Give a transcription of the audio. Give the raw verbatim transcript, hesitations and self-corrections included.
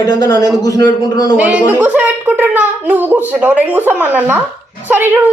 అంతా నన్ను ఎందుకు కూర్చుని పెట్టుకుంటున్నావు నువ్వు? నేను ఎందుకు కూర్చోబెట్టుకుంటున్నా? నువ్వు కూర్చున్నావు, నేను కూర్చోమన్నా? సరే.